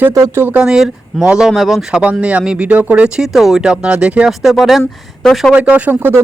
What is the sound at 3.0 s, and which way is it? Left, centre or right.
Speech, centre.